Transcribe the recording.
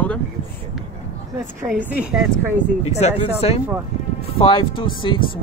Them? That's crazy. That's crazy. Exactly the same. Before. 526.